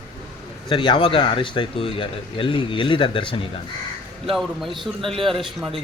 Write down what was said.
Sir, ಯಾವಾಗ arrest ಆಯಿತು? ಎಲ್ಲಿದ್ದಾರೆ ದರ್ಶನ್ ಈಗ ಅಂತ? ಇಲ್ಲ, ಅವರು ಮೈಸೂರಿನಲ್ಲಿ ಅರೆಸ್ಟ್ ಮಾಡಿ.